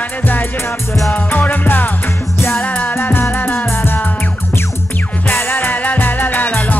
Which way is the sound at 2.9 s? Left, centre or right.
Left.